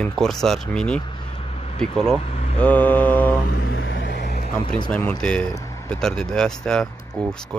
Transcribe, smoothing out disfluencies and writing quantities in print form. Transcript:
În Corsar Mini Piccolo. Am prins mai multe petarde de astea cu scotch.